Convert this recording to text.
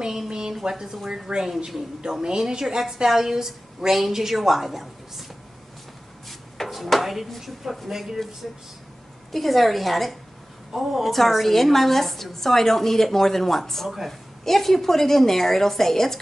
Domain mean? What does the word range mean? Domain is your x values, range is your y values. So why didn't you put -6? Because I already had it. It's Oh, okay, so you already in my list, don't have to- so I don't need it more than once. Okay. If you put it in there, it'll say it's